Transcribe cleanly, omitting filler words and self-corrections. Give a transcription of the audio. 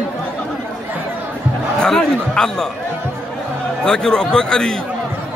Tare da Allah. Zakiru akwai ƙari.